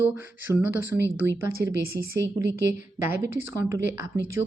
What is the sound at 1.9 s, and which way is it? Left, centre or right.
Speech, right.